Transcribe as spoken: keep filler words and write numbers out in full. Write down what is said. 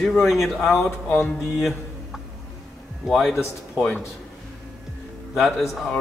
Zeroing it out on the widest point. That is our